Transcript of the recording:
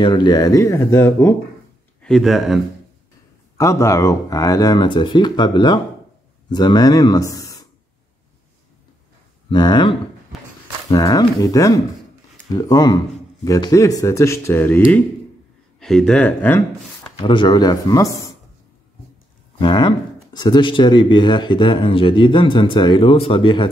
لعلي أهداء حذاء. أضع علامة في قبل زمان النص. نعم، إذن الأم قالت ليه ستشتري حذاء، رجعوا لها في النص. نعم، ستشتري بها حذاء جديدا تنتعله صبيحة.